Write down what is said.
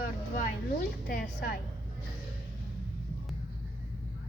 2.0 TSI.